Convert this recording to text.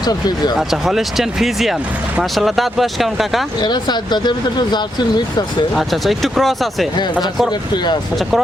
আচ্ছা, Holstein Friesian. মাশাআল্লাহ, দাঁত বয়স কেমন কাকা? এরা চার দাঁতের ভিতরে জার্সির মিক্স আছে। আচ্ছা আচ্ছা, একটু ক্রস আছে। হ্যাঁ, আচ্ছা। একটু ইয়ে আছে। আচ্ছা।